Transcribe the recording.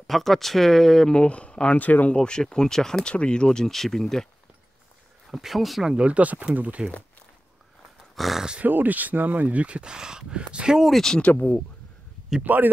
바깥에 뭐 안채 이런 거 없이 본채 한 채로 이루어진 집인데 평수는 한 15평 정도 돼요. 세월이 지나면 이렇게 다 세월이 진짜 뭐 이빨이.